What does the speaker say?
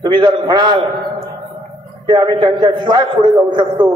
तुम्ही जर म्हणाल की आम्ही त्यांच्याशिवाय पुढे जाऊ शकतो.